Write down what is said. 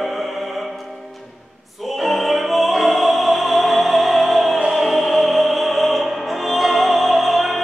Судьба.